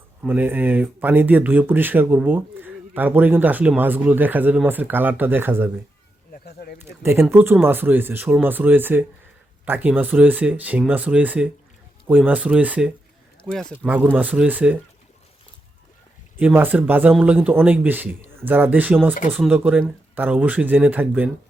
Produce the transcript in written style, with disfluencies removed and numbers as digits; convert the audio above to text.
মানে পানি দিয়ে ধুয়ে পরিষ্কার করব। তারপরে কিন্তু আসলে মাছগুলো দেখা যাবে, মাছের কালারটা দেখা যাবে। দেখেন প্রচুর মাছ রয়েছে, শোল মাছ রয়েছে, টাকি মাছ রয়েছে, শিং মাছ রয়েছে, কই মাছ রয়েছে, মাগুর মাছ রয়েছে। এই মাছের বাজার মূল্য কিন্তু অনেক বেশি। যারা দেশীয় মাছ পছন্দ করেন তারা অবশ্যই জেনে থাকবেন।